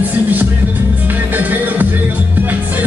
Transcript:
See me stranded in this land of hell, jail, and crack.